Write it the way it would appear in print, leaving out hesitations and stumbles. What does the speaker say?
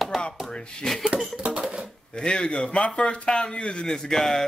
Proper and shit. So here we go. My first time using this, guys.